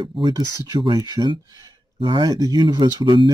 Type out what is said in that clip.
with the situation, right? The universe would have